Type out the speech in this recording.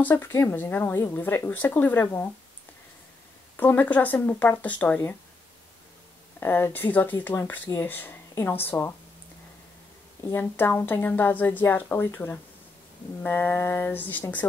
Não sei porquê, mas ainda não li o livro. Eu sei que o livro é bom. O problema é que eu já sei uma parte da história, devido ao título em português e não só. E então tenho andado a adiar a leitura. Mas isto tem que ser.